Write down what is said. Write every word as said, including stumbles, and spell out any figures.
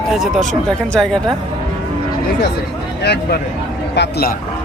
এই যে দর্শক দেখেন জায়গাটা, ঠিক আছে, একবারে পাতলা।